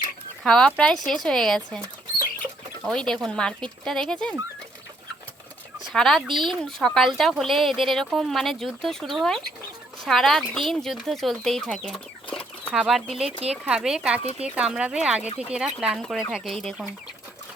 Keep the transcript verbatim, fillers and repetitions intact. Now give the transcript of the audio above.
খাওয়া প্রায় শেষ হয়ে গেছে। ওই দেখুন মারপিটটা দেখেছেন? সারা দিন সকালটা হলে এদের এরকম মানে যুদ্ধ শুরু হয়, সারা দিন যুদ্ধ চলতেই থাকে। খাবার দিলে কে খাবে, কাকে কে কামড়াবে, আগে থেকে এরা প্ল্যান করে থাকে। এই দেখুন।